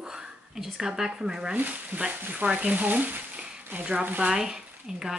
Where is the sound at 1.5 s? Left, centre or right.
Right.